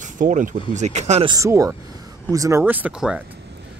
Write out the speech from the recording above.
Thought into it, who's a connoisseur, who's an aristocrat.